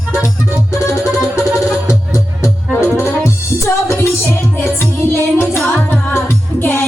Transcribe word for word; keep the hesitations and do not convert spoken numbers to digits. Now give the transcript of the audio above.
চব্বিশেতে ছিলেন যারা।